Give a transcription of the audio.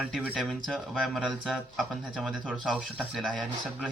मल्टीव्हिटॅमिनचं वायमरलचं आपण ह्याच्यामध्ये थोडंसं औषध टाकलेलं आहे आणि सगळं.